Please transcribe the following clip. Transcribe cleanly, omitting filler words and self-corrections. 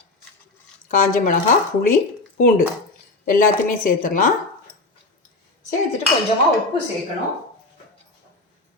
காஞ்ச மிளகா, புளி, பூண்டு எல்லாத்தையுமே சேர்த்துடலாம். சேர்த்துட்டு கொஞ்சமாக உப்பு சேர்க்கணும்.